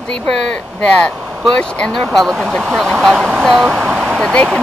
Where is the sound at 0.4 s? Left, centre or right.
Centre.